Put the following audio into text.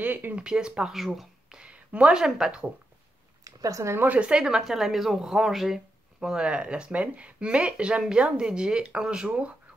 Une pièce par jour. Moi, j'aime pas trop. Personnellement, j'essaye de maintenir la maison rangée pendant la semaine, mais j'aime bien dédier un jour.